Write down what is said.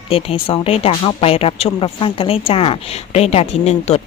เดตให้สองเรดาร์เฮาไปรับชมรับฟังกันเลยจ้า เรดาร์ที่ 1 ตรวจ